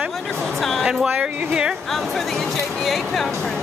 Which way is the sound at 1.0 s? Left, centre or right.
Centre.